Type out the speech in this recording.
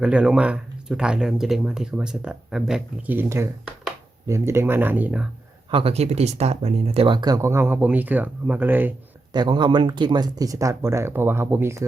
ກໍເລື່ອນລົงมาสุดท้ายเลยมันจะเด้งมาที่คำว่า Start Back คลิก Enter เดี๋ยวมันจะเด้งมาหน้านี้เนาะเฮาก็คลิกไปที่ Start บัดนี้เนาะแต่ว่าเครื่องของเฮาเฮาบ่มีเครื่องมาก็เลย แต่ของเฮามันคลิกมาที่ Start บ่ได้เพราะว่าเฮาบ่มีเครื่อง